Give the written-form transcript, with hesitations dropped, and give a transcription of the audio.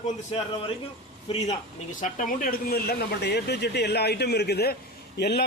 வந்து சேர்ற வரைக்கும் ஃப்ரீ தான். நீங்கள் சட்டை மட்டும் எடுக்கணும் இல்லை, நம்மள்ட்ட A to Z எல்லா ஐட்டமும் இருக்குது. எல்லா.